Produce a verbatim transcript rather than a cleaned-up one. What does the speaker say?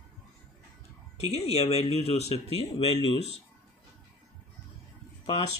ठीक है, या वैल्यूज हो सकती है, वैल्यूज पास।